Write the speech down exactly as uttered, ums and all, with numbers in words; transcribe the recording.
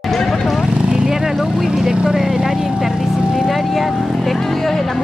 Por favor. Liliana Lewis, directora del área interdisciplinaria de estudios de la